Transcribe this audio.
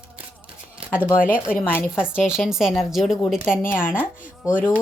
അതുപോലെ ഒരു മാനിഫെസ്റ്റേഷൻസ് എനർജിയോട് കൂടി തന്നെയാണ് ഓരോ.